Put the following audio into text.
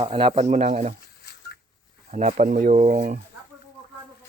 Hanapan mo ng ano. Hanapan mo yung.